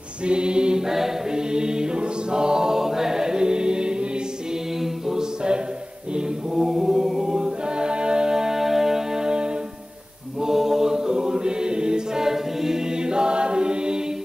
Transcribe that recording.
Si Petrus novelis intus te incutem, multum licet hilari.